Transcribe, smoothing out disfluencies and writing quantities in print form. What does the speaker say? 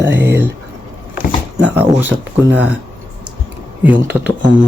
Dahil nakausap ko na yung totoong